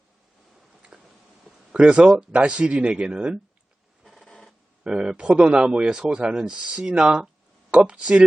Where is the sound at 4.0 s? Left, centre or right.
Centre.